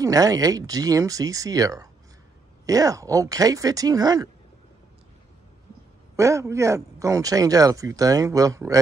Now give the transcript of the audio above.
98 GMC Sierra. Yeah, okay, 1500. Well, we got gonna change out a few things. Well,